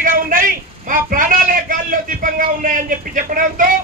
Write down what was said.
ఉన్నాయి, మా ప్రాణాలే గాల్లో దీపంగా ఉన్నాయని చెప్పి చెప్పడంతో.